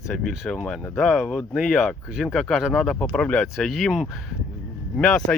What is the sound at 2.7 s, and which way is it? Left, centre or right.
Speech, centre.